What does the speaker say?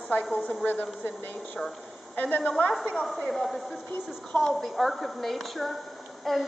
Cycles and rhythms in nature. And then the last thing I'll say about this, this piece is called The Arc of Nature. And